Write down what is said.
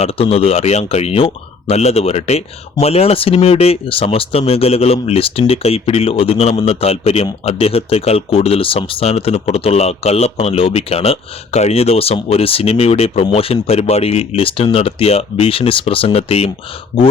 നടത്തുന്നത് അറിയാൻ കഴിഞ്ഞു. നല്ലത് വരട്ടെ. മലയാള സിനിമയുടെ സമസ്ത മേഖലകളും ലിസ്റ്റിന്റെ കൈപ്പിടിയിൽ ഒതുങ്ങണമെന്ന താല്പര്യം അദ്ദേഹത്തെക്കാൾ കൂടുതൽ സംസ്ഥാനത്തിന് പുറത്തുള്ള കള്ളപ്പണ ലോബിക്കാണ്. കഴിഞ്ഞ ദിവസം ഒരു സിനിമയുടെ പ്രൊമോഷൻ പരിപാടിയിൽ ലിസ്റ്റിൻ നടത്തിയ ഭീഷണി പ്രസംഗത്തെയും.